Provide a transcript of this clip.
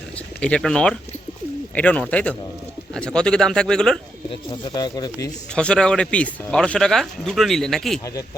আচ্ছা, এটা একটা নর, এটাও নর, তাই তো? আচ্ছা, কত কি দাম থাকবে এগুলোর? এটা 600 টাকা করে পিস। 600 টাকা করে পিস, 1200 টাকা দুটো নিলে নাকি? 1000।